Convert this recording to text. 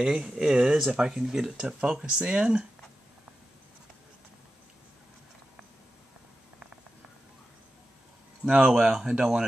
Is, if I can get it to focus in. No, well, I don't want